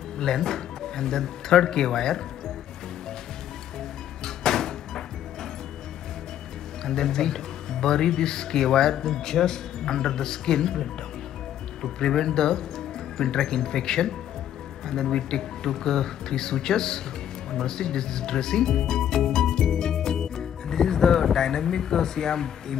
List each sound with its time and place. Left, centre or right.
0.2 s speech: centre
4.2 s music: centre
6.8 s speech: centre